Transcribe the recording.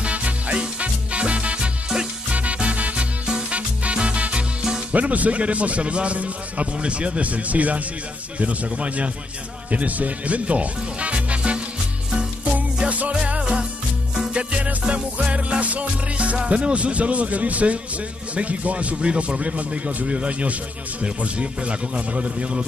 Ahí. Bueno, pues hoy queremos saludar a Publicidad de Celcida, que nos acompaña en este evento. Cumbia soleada, que tiene esta mujer la sonrisa. Tenemos un saludo que dice: México ha sufrido problemas, México ha sufrido daños, pero por siempre la conga la mejor del millón.